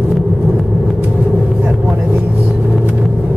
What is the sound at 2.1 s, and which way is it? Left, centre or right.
Vehicle, right.